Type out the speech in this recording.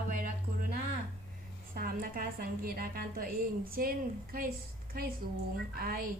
ไวรัสโคโรนา 3 นะคะ สังเกตอาการตัวเอง เช่น ไข้สูง ไอ